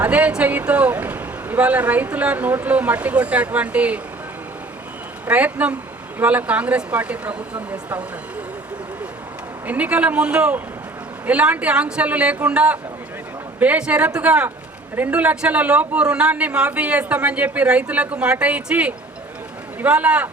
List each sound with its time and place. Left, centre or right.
0.0 s speech: centre
5.2 s speech: centre
9.6 s speech: centre